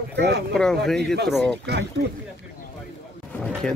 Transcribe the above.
Compra, vende e troca. Aqui é